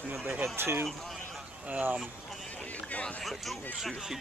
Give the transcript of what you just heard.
They had two. Give me 1 second. Let's see if he.